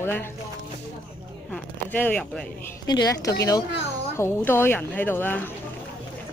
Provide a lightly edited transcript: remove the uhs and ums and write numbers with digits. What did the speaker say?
咧，啊，姐姐度入嚟，跟住咧就見到好多人喺度啦。